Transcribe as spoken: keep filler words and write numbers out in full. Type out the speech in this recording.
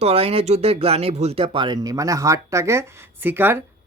তরাইনের যুদ্ধের গ্লানি ভুলতে পারেননি, মানে হারটাকে স্বীকার।